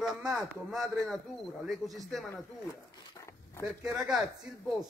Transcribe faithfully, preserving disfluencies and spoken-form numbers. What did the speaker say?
Programmato madre natura, l'ecosistema natura, perché ragazzi il bosco